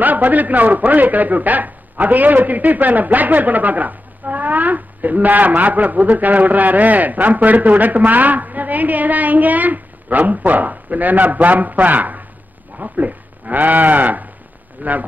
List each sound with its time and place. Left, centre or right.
0.0 s a man's voice: right